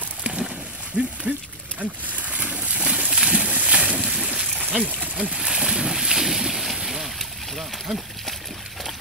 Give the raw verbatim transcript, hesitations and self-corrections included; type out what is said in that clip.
Hin, hin, an. An, an. Bravo, bravo, an.